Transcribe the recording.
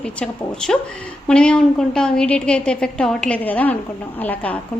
అనిపించకపోవచ్చు. మనం ఏమనుకుంటాం, ఇమీడియట్గా అయితే ఎఫెక్ట్ అవ్వట్లేదు కదా అనుకుంటాం. అలా కాకుండా.